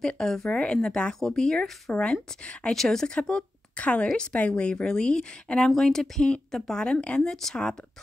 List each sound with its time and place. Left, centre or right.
0.2 s speech: centre
0.5 s speech: left
2.4 s speech: left
2.7 s speech: centre
3.1 s speech: left
3.7 s a woman's voice: left
7.2 s speech: centre